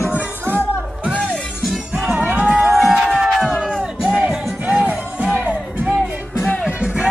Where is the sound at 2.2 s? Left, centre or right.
Right.